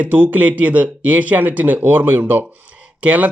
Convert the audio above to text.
തൂക്കിലേറ്റിയത് ഏഷ്യാനെറ്റിന് ഓർമ്മയുണ്ടോ? കേരള.